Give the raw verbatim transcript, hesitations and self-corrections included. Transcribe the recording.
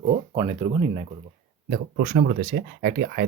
ও কর্ণের দৈর্ঘ্য নির্ণয় করব। দেখো, প্রশ্ন বলেছে একটি আয়ত।